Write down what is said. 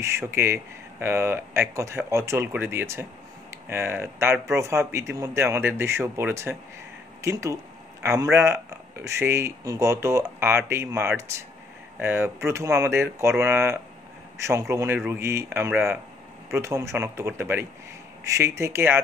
বিশ্বকে এক কথায় অচল করে দিয়েছে। তার প্রভাব ইতিমধ্যে আমাদের দেশেও পড়েছে। কিন্তু আমরা সেই গত 8ই মার্চ প্রথম আমাদের করোনা সংক্রমণের রোগী আমরা প্রথম শনাক্ত করতে পারি। সেই থেকে আজ।